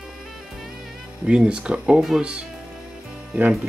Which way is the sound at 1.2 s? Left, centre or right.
Centre.